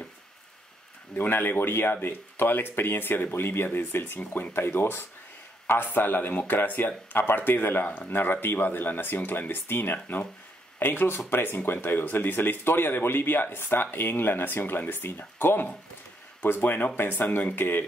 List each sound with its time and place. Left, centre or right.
1.1 s speech: left